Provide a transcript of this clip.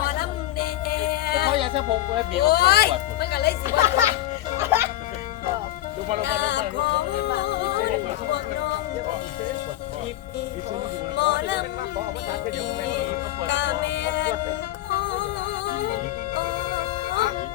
อลำแน่ ขอยาสระผมไว้บีบ โอ้ยมันก็เลยสิว่า ลงมาลงมาลงมา ขอพวกน้อง หมอลำนี้ กาแมนของ